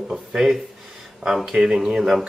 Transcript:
Of faith. I'm caving in, I'm